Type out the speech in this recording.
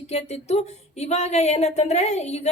ಇತ್ತು. ಇವಾಗ ಏನಂತಂದ್ರೆ ಈಗ.